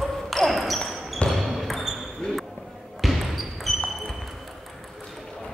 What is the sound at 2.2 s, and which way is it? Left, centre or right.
Basketball bounce, left.